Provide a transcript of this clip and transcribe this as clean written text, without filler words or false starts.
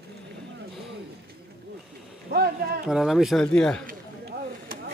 Para la misa del día.